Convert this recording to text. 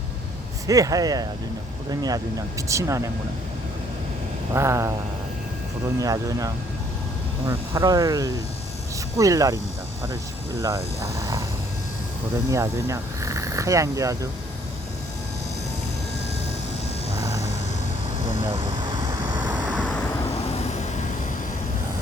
새하얘 아주 그냥 구름이 아주 그냥 빛이 나는구나. 와, 구름이 아주 그냥 오늘 8월 19일 날입니다. 8월 19일 날. 야, 구름이 아주 그냥 하얀 게 아주, 와, 구름이 아주.